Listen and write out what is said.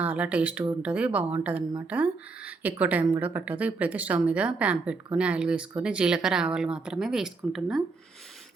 చాలా టేస్ట్గా ఉంటుంది, బాగుంటుంది అనమాట. ఎక్కువ టైం కూడా పట్టదు. ఇప్పుడైతే స్టవ్ మీద ప్యాన్ పెట్టుకొని ఆయిల్ వేసుకొని జీలకర్ర ఆవాలు మాత్రమే వేసుకుంటున్నా.